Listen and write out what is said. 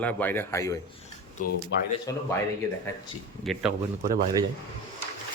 বাইরে হাইওয়ে। তো বাইরে চলো, বাইরে গিয়ে দেখাচ্ছি। গেটটা ওপেন করে বাইরে যাই।